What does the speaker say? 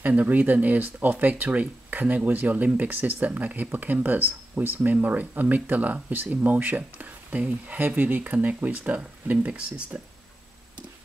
And the reason is olfactory connect with your limbic system, like hippocampus with memory, amygdala with emotion. They heavily connect with the limbic system.